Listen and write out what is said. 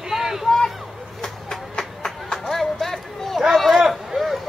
All right, we're back to full. Go, ref.